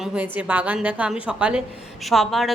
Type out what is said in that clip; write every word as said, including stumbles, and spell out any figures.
হয়েছে। বাগান দেখা আমি সকালে সবার।